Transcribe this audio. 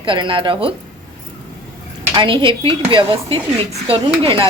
करणार आहोत आणि हे पीठ व्यवस्थित मिक्स करून घेणार.